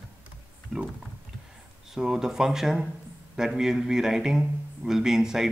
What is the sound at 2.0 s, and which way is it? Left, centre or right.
Speech, centre.